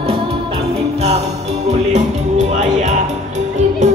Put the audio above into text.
Tas hitam kulit buaya. Itu.